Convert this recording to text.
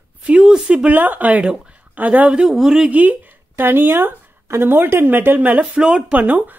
ஃபியூசிபிளாக ஆகிடும். அதாவது உருகி தனியாக அந்த மோல்டன் மெட்டல் மேலே ஃப்ளோட் பண்ணும்.